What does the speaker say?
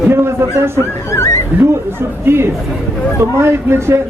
Гинули за те, щоб ті, хто мають.